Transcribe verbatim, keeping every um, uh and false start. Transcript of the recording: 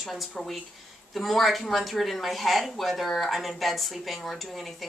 Runs per week. The more I can run through it in my head, whether I'm in bed sleeping or doing anything.